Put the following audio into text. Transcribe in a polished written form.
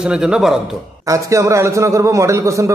জন্য বরাদ্দ। আজকে আমরা আলোচনা করব মডেল কোশ্চেন।